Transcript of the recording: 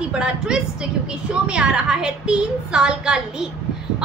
ही बड़ा ट्विस्ट, क्योंकि शो में आ रहा है 3 साल का लीप।